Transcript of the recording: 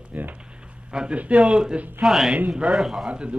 Yeah. But they still is trying very hard to do.